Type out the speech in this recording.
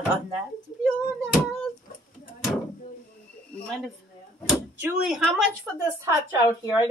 On that, to be honest. We might have. Julie, how much for this hutch out here? I